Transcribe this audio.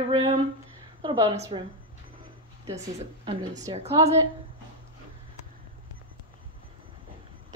Room, little bonus room. This is under the stair closet.